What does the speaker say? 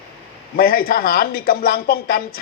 ไม่ให้ทหารมีกำลังป้องกัน